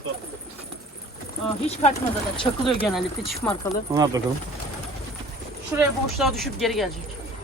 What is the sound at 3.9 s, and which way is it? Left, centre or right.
Speech, centre.